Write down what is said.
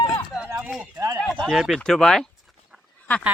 એ પીથુભાઈ.